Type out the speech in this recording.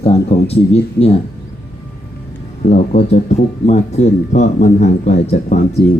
การของชีวิตเนี่ย เราก็จะทุกข์มากขึ้น เพราะมันห่างไกลจากความจริง